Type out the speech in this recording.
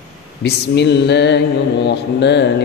بسم الله الرحمن.